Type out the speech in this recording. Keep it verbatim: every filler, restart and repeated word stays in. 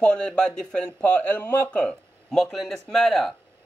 Responded by defendant Paul L. Muckle. Muckle in this matter.